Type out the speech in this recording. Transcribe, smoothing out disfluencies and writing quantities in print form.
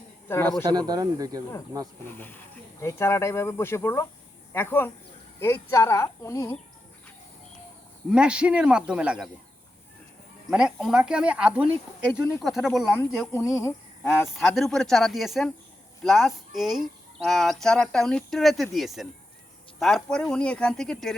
মাঝখানে চারাটা বসে পড়লো। ধরেন, ঢুকে যাবে, মাঝখানে ধরেন। এই চারাটা এইভাবে বসে পড়লো। এখন এই চারা উনি মেশিনের মাধ্যমে লাগাবে। মানে ওনাকে আমি আধুনিক এই জন্যই কথাটা বললাম যে উনি ছাদের উপরে চারা দিয়েছেন, প্লাস এই চারাটা উনি ট্রেতে দিয়েছেন। তারপরে উনি এখান থেকে ট্রে।